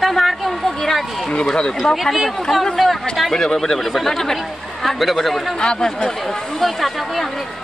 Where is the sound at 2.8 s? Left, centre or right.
Centre.